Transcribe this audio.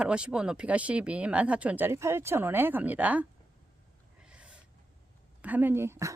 가로가 15, 높이가 12, 14,000원짜리 8,000원에 갑니다. 화면이.